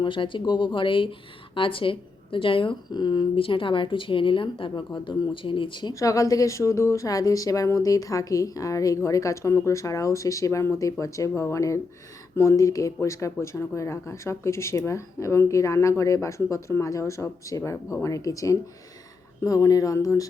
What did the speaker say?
বসাচ্ছি, গোগো ঘরেই আছে। তো যাই হোক, বিছানাটা আবার একটু ছেড়ে নিলাম, তারপর ঘরদোর মুছে নিচ্ছি। সকাল থেকে শুধু সারাদিন সেবার মধ্যেই থাকি, আর এই ঘরে কাজকর্মগুলো সারাও সে সেবার মধ্যেই পড়ছে। ভগবানের মন্দিরকে পরিষ্কার পরিচ্ছন্ন করে রাখা সব কিছু সেবা, এবং কি রান্নাঘরে বাসনপত্র মাজাও সব সেবা, ভগবানের কিচেন, ভগবানের রন্ধন।